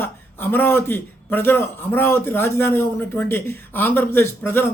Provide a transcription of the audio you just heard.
అమరావతి ప్రజలు, అమరావతి రాజధానిగా ఉన్నటువంటి ఆంధ్రప్రదేశ్ ప్రజలు.